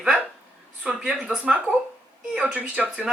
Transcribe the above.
Sól, pieprz do smaku i oczywiście opcjonalnie.